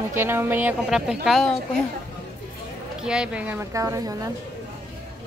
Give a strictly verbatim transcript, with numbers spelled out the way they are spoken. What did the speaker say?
Aquí no han venido a comprar pescado, pues. Aquí hay en el mercado regional.